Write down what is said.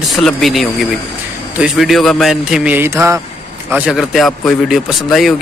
Slip भी नहीं होंगी भाई। तो इस वीडियो का मेन थीम यही था। आशा करते हैं आपको ये वीडियो पसंद आई होगी।